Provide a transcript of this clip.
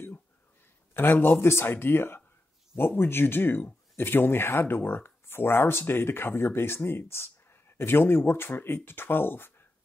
And I love this idea. What would you do if you only had to work 4 hours a day to cover your base needs? If you only worked from 8 to 12,